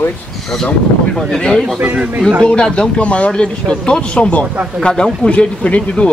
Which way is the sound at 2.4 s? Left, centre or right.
Left.